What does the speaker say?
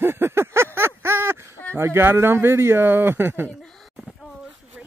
I got it on video. Oh, it's